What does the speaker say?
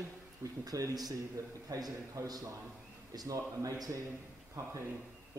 We can clearly see that the KZN coastline is not a mating, pupping,